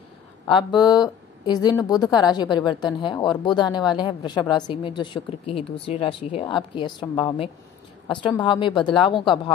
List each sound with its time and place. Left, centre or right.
0.5 s a woman's voice: centre